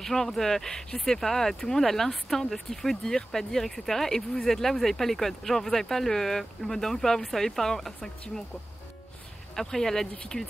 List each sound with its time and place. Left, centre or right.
0.0 s speech: centre
9.6 s speech: centre